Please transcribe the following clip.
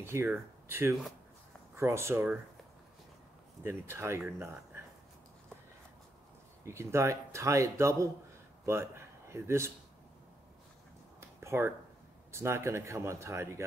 Here, two, crossover, then you tie your knot. You can tie it double, but this part, it's not going to come untied. You